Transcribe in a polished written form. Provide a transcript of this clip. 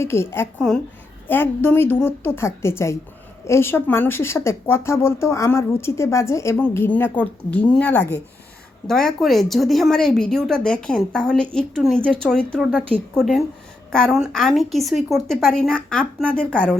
থেকে এখন একদমই দূরত্ব থাকতে চাই। এইসব মানুষের সাথে কথা বলতেও আমার রুচিতে বাজে এবং ঘৃণা লাগে। দয়া করে যদি আমার এই ভিডিওটা দেখেন তাহলে একটু নিজের চরিত্রটা ঠিক করেন, কারণ আমি কিছুই করতে পারি না আপনাদের কারণে।